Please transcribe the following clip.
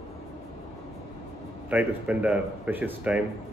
Try to spend our precious time.